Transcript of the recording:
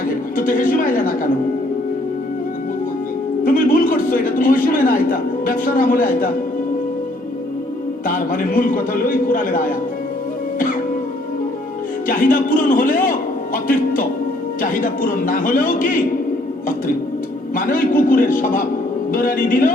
তো তো হেসে আইলা না কেন? তুমি ভুল করছো, এটা তুমি ওই সময় না আইতা, ব্যবসার আমলে আইতা। তার মানে মূল কথা হলো ওই কোরআনের আয়াত, চাহিদা পূরণ হলেও অতৃপ্ত, চাহিদা পূরণ না হলেও কি অতৃপ্ত। মানে ওই কুকুরের স্বভাব, দৌড়ানি দিল।